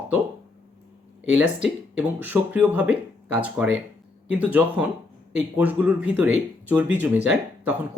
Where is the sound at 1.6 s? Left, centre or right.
Centre.